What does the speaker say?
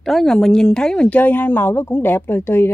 Đó mà mình nhìn thấy mình chơi hai màu nó cũng đẹp rồi, tùy.